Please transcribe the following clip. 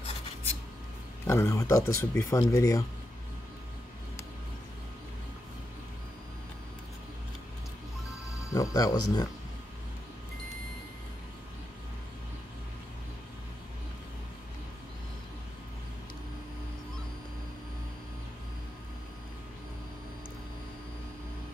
I don't know, I thought this would be a fun video. Nope, that wasn't it.